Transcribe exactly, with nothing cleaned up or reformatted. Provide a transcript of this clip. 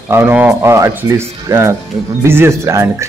uh, you know, uh, actually uh, busiest and.